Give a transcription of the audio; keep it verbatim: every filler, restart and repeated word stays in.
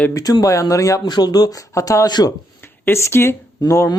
Bütün bayanların yapmış olduğu hata şu. Eski normal.